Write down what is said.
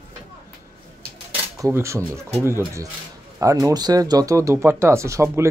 খুবই সুন্দর, খুবই গর্জিয়াস। আর নুরসের যত দোপাট্টা আছে সবগুলো।